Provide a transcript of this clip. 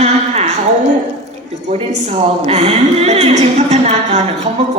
ค่ะ เขา The Golden Song แต่จริงๆ พัฒนาการของเขาเมื่อก่อน